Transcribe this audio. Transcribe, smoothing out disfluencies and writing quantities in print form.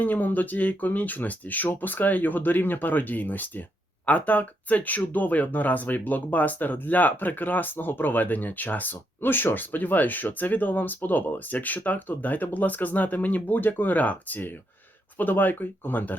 Мінімум до тієї комічності, що опускає його до рівня пародійності. А так, це чудовий одноразовий блокбастер для прекрасного проведення часу. Ну що ж, сподіваюсь, що це відео вам сподобалось. Якщо так, то дайте, будь ласка, знати мені будь-якою реакцією, вподобайкою, коментарем.